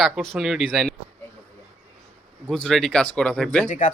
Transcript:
আকর্ষণীয় ডিজাইন, এই যে ভাইয়া। গুজরাটি কাজ করা থাকবে। গুজরাটি কাজ।